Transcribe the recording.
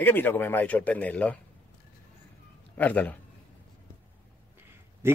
Hai capito come mai c'ho il pennello? Guardalo.